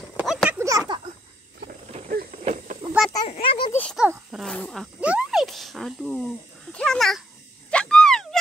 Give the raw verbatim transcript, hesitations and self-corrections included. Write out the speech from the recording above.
Aku jatuh. Batan lagi di situ. Terlalu aktif. Aduh. Sana. Jangan.